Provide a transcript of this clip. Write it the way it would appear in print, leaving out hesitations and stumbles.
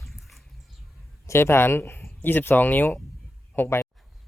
ใช้ผาน 22 นิ้ว 6 ใบ